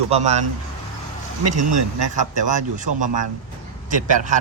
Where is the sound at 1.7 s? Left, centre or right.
Right.